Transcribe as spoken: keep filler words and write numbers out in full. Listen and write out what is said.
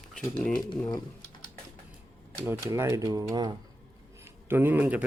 ชุดนี้นะครับ เราจะไล่ดูว่า ตัวนี้มันจะเป็น